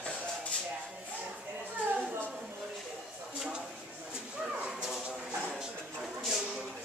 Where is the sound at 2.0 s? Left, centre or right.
Right.